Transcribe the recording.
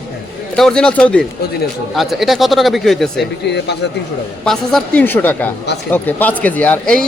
এটা অরিজিনাল সৌদির? Original Saudi. আচ্ছা, এটা কত টাকা বিক্রি হইতেছে? বিক্রি 5300 টাকা। 5300 টাকা। 5 কেজি। ওকে, 5 কেজি। আর এই